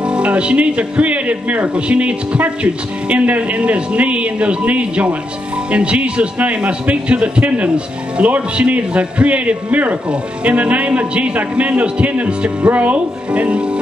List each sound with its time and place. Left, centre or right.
0.0 s a man's voice: right